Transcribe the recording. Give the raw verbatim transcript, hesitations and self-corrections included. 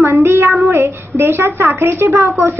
मंदी यामुळे देशात साखरेचे भाव कोसळले.